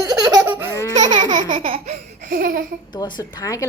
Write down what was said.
ตัวสุดท้ายกัน